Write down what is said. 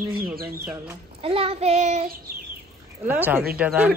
नहीं होगा इंशाल्लाह। अल्लाह हाफिज़। अच्छा, वीडियो।